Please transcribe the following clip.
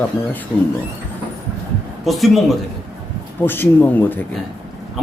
আপনারা শূন্য। পশ্চিমবঙ্গ থেকে। পশ্চিমবঙ্গ থেকে। হ্যাঁ।